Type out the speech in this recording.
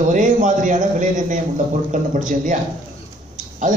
ஒரே மாதிரியான விலை நிர்ணயம் உள்ள பொருட்கள்னு படிச்சோம் இல்லையா? அது.